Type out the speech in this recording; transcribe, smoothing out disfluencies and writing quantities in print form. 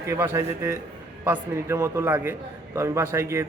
বাসায় যেতে 5 মিনিটের মতো লাগে। তো আমি বাসায় গিয়ে।